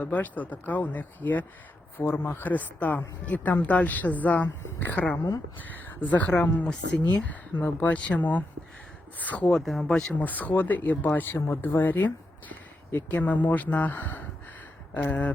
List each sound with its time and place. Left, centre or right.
0.0 s speech: left
7.9 s speech: centre
9.5 s speech: centre
10.2 s speech: left
11.8 s a sound: left
13.1 s speech: left